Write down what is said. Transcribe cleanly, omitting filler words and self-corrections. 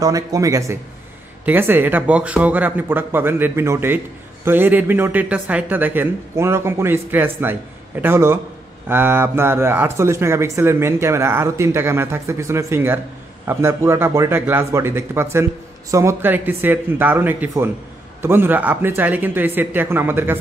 অনেক কমে গেছে, ঠিক আছে। এটা বক্স সহকারে আপনি প্রোডাক্ট পাবেন রেডমি নোট 8। তো এই রেডমি নোট 8টা সাইডটা দেখেন, কোনো রকম কোনো স্ক্র্যাচ নাই। এটা হলো আপনার 48 মেগাপিক্সেলের মেন ক্যামেরা, আরও 3টা ক্যামেরা থাকছে, পিছনে ফিঙ্গার, আপনার পুরাটা বডিটা গ্লাস বডি দেখতে পাচ্ছেন। চমৎকার একটি সেট, দারুণ একটি ফোন। তো বন্ধুরা, আপনি চাইলে কিন্তু এই সেটটি এখন আমাদের কাছ